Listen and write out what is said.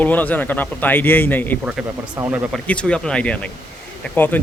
বলবো না জানেন, কারণ আপনার তো আইডিয়াই নাই এই প্রোডাক্টের ব্যাপারে, সাউন্ডের ব্যাপারে কিছুই আপনার আইডিয়া নাই। এটা কত।